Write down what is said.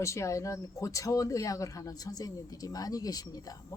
러시아에는 고차원 의학을 하는 선생님들이 많이 계십니다.